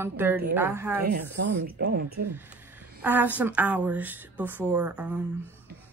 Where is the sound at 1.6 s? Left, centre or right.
Right.